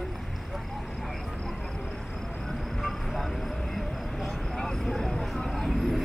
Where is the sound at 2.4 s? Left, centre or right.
Centre.